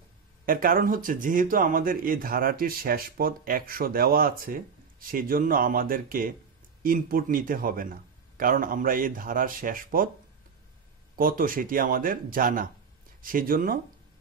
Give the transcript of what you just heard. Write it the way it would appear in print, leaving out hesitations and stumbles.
এর কারণ হচ্ছে যেহেতু আমাদের এই ধারাটির শেষ পদ 100 দেওয়া আছে, সেজন্য আমাদেরকে ইনপুট নিতে হবে না, কারণ আমরা এই ধারার শেষ পদ কত সেটি আমাদের জানা, সেজন্য।